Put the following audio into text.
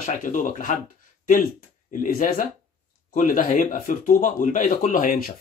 يا دوبك لحد تلت الازازه، كل ده هيبقى فيه رطوبة والباقي ده كله هينشف.